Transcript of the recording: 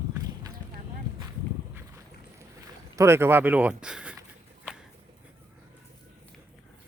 เท่าใดก็ว่าไปโลด